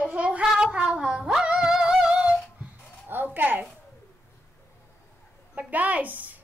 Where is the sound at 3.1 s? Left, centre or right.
Right.